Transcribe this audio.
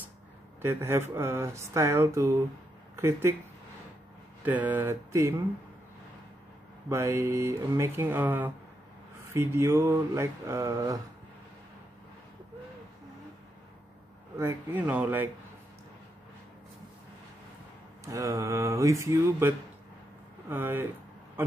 That have a style to critique the team by making a video like you know, like review, but on.